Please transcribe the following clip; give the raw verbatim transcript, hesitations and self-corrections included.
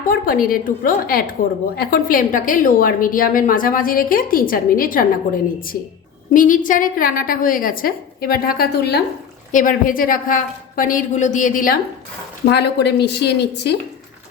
তারপর পনিরের টুকরো অ্যাড করব। এখন ফ্লেমটাকে লো আর মিডিয়ামের মাঝামাঝি রেখে তিন চার মিনিট রান্না করে নিচ্ছি। মিনিট চারেক রান্নাটা হয়ে গেছে। এবার ঢাকা তুললাম। এবার ভেজে রাখা পনিরগুলো দিয়ে দিলাম, ভালো করে মিশিয়ে নিচ্ছি।